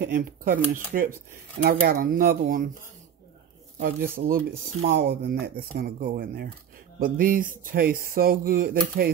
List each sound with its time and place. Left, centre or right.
0.0 s speech: right
4.2 s speech: right